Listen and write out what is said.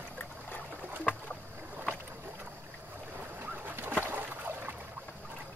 (no speech)